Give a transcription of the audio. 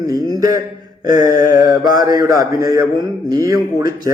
നിന്റെ ഭാര്യയുടെ അഭിനയവും നീയും കൂടി.